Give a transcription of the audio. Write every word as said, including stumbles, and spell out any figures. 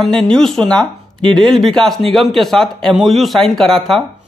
हमने न्यूज़ सुना कि रेल विकास निगम के साथ एमओयू साइन करा था।